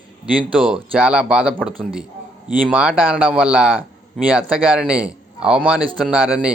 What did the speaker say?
దీంతో చాలా బాధపడుతుంది. ఈ మాట అనడం వల్ల మీ అత్తగారిని అవమానిస్తున్నారని.